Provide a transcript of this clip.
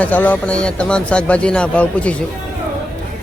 ચાલો, આપણે અહીંયા તમામ શાકભાજીના ભાવ પૂછીશું.